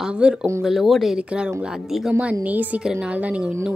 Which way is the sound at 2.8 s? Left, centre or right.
Centre.